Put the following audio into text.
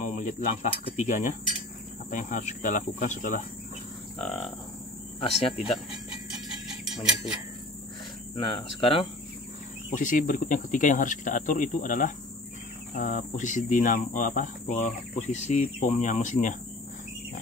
Mau melihat langkah ketiganya, apa yang harus kita lakukan setelah asnya tidak menyentuh. Nah, sekarang posisi berikutnya ketiga yang harus kita atur itu adalah posisi posisi pomnya mesinnya. Nah,